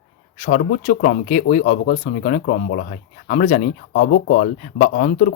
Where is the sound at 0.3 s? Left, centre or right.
Left.